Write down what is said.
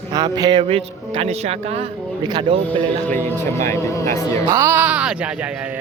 Play with Granit Xhaka, Ricardo Pereira. Play in Chiang Mai last year. Ah, yeah.